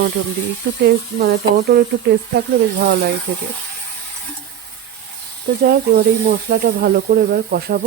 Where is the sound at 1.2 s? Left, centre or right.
Right.